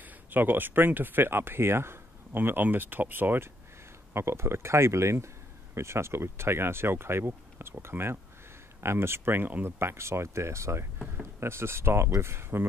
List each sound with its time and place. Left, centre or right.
0.0 s speech: right
4.1 s speech: right
9.7 s speech: right
11.3 s speech: right